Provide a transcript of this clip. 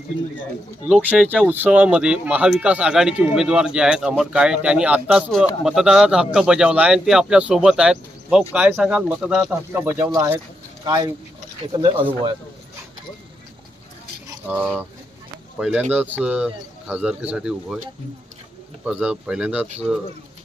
लोकशाहीच्या उत्सवामध्ये महाविकास आघाडीचे उमेदवार जे आहेत अमर काळे, त्यांनी आत्ताच मतदानाचा हक्क बजावला आहे आणि ते आपल्या सोबत आहेत. भाऊ, काय सांगाल, मतदानाचा हक्क बजावला आहे, काय एकंदर अनुभव आहे? पहिल्यांदाच खासदारकीसाठी उभो आहे. पहिल्यांदाच.